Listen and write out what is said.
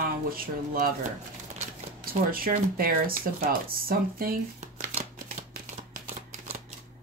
With your lover. Taurus, you're embarrassed about something.